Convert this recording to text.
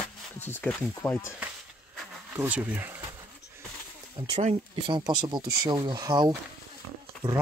Because it's getting quite cozy over here. I'm trying, if I'm possible, to show you how.